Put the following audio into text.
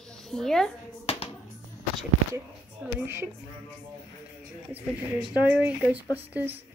Here. Evolution. It's Richard's Diary, Ghostbusters.